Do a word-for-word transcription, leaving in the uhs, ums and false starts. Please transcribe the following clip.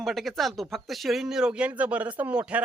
शंभर टक्के चालतो. फक्त शेळी निरोगी आणि जबरदस्त मोठ्या.